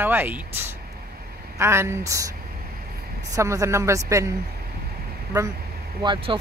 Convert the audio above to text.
108, and some of the numbers been wiped off.